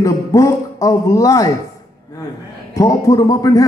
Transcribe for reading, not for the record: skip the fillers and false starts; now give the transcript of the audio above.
The book of life. Paul put them up in heaven.